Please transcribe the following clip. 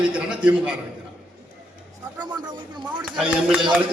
வைக்கிறான்னா திமுக வைக்கிறான். எம்எல்ஏ.